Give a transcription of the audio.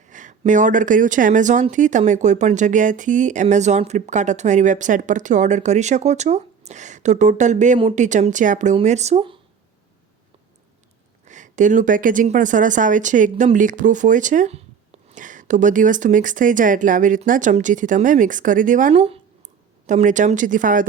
મેં ઓર્ડર કર્યું છે એમેઝોનથી. તમે કોઈપણ જગ્યાએથી એમેઝોન, ફ્લિપકાર્ટ અથવા એની વેબસાઇટ પરથી ઓર્ડર કરી શકો છો. તો ટોટલ 2 મોટી ચમચી આપણે ઉમેરશું. તેલનું પેકેજિંગ પણ સરસ આવે છે, એકદમ લીક પ્રૂફ હોય છે. તો બધી વસ્તુ મિક્સ થઈ જાય એટલે આવી રીતના ચમચીથી તમે મિક્સ કરી દેવાનું. તમને ચમચીથી ફાવે.